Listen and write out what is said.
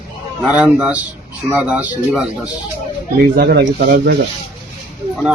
নারায়ণ দাস, সোনা দাস, নিবাস দাস। মানে এই জায়গাটা কি তারার জায়গা? মানে।